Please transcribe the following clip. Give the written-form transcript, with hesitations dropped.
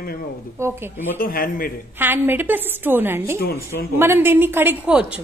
ఏమవ్వదు. Okay. ఇది మొత్తం hand made. Hand made plus stone అండి. స్టోన్. మనం దీన్ని కడుక్కోవచ్చు.